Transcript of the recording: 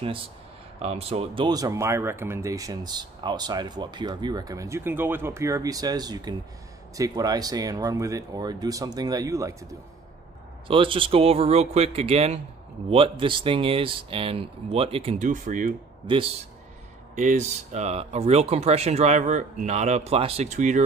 So those are my recommendations outside of what PRV recommends. You can go with what PRV says, you can take what I say and run with it, or do something that you like to do. So let's just go over real quick again what this thing is and what it can do for you. This is a real compression driver, not a plastic tweeter.